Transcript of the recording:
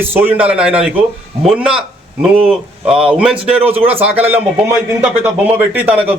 సోయి ఉండాలని ఆయన నీకు. మొన్న నువ్వు ఉమెన్స్ డే రోజు కూడా చాకలి ఐలమ్మ బొమ్మ ఇంత పెద్ద బొమ్మ పెట్టి తనకు.